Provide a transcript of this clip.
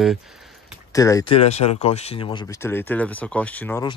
tyle i tyle szerokości, nie może być tyle i tyle wysokości, no różne.